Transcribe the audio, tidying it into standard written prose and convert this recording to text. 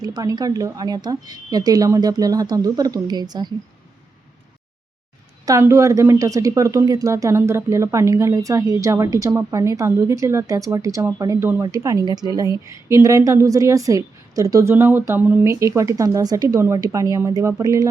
पाणी काढलं आणि आता या तेलामध्ये आपल्याला हा तांदूळ परतून घ्यायचा आहे. तांदूळ अर्ध्या मिनिटासाठी परतून घेतला. त्यानंतर आपल्याला पाणी घालायचं आहे. ज्या वाटीच्या मापाने तांदूळ घेतलेला त्याच वाटीच्या मापाने 2 वाटी पाणी घातलेलं आहे. इंद्रायणी तांदूळ जरी असेल तर तो जुना होता म्हणून मी 1 वाटी तांदळासाठी 2 वाटी पाणी यामध्ये वापरलेलं.